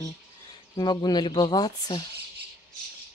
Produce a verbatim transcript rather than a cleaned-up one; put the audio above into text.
Не могу налюбоваться.